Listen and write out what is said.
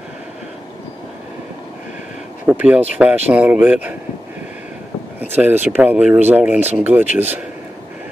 4PL's flashing a little bit. I'd say this will probably result in some glitches.